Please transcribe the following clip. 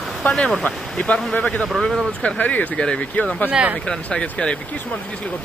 Πανέμορφα. Υπάρχουν βέβαια και τα προβλήματα με τους καρχαρίες στην Καραϊβική. Όταν πας στα μικρά νησάκια της Καραϊβικής, μόλις βγεις λίγο.